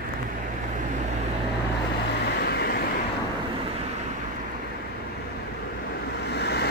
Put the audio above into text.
(no speech)